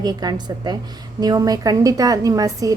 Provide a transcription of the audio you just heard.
ಕಾಣಿಸುತ್ತೆ. ನೀವೊಮ್ಮೆ ಖಂಡಿತ ನಿಮ್ಮ ಸೀರೆ.